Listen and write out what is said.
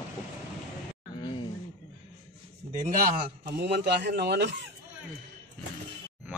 Then गा, हाँ, हमू मन तो आहे नवा नवा।